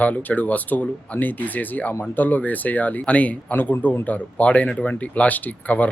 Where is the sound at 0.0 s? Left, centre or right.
Left.